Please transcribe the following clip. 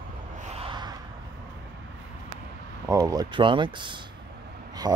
All electronics.